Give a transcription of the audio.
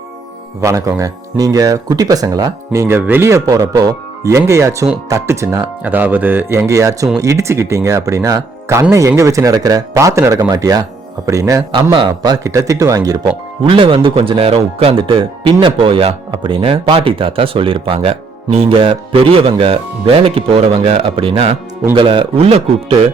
வணக்கங்க. நீங்க குட்டி பசங்களா? நீங்க வெளியே போறப்போ எங்கேயாச்சும் தட்டுச்சுன்னா, அதாவது எங்கேயாச்சும் இடிச்சுக்கிட்டீங்க அப்படின்னா, கண்ணை எங்க வச்சு நடக்கிற, பார்த்து நடக்க மாட்டியா அப்படின்னு அம்மா அப்பா கிட்ட திட்டு வாங்கியிருப்போம். உள்ள வந்து கொஞ்ச நேரம் உட்கார்ந்துட்டு பின்ன போயா அப்படின்னு பாட்டி தாத்தா சொல்லியிருப்பாங்க. நீங்க பெரியவங்க, வேலைக்கு போறவங்க அப்படின்னா உங்களை உள்ள கூப்பிட்டு